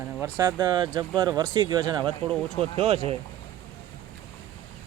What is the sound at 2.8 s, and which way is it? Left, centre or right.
Speech, right.